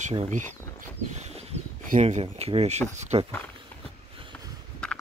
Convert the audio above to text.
Się robi. Wiem, kieruję się do sklepu.